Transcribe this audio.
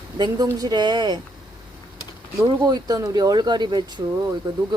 냉동실에 놀고 있던 우리 얼갈이 배추 이거 녹여.